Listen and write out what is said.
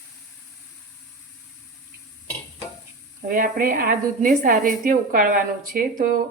હવે આપણે આ દૂધને સારી રીતે ઉકાળવાનું છે. તો